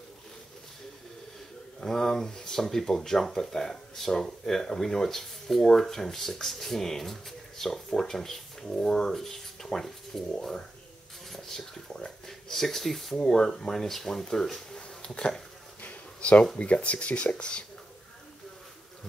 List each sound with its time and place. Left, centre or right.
1.8 s speech: centre
11.2 s speech: centre
15.1 s a sound: left
16.5 s speech: left